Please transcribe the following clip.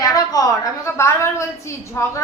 ঝগড়া কর, আমি ওকে বারবার বলছি ঝগড়া।